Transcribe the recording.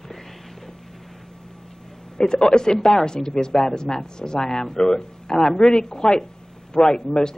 It's embarrassing to be as bad as maths as I am. Really? And I'm really quite bright in most